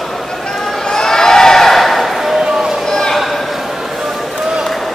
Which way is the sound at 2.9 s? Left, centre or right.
Left.